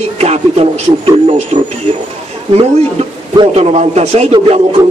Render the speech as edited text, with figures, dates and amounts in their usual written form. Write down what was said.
Capitano sotto il nostro tiro. Noi, quota 96, dobbiamo